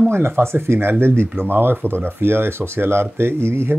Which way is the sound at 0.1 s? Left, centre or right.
Right.